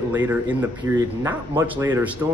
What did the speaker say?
Later in the period, not much later, still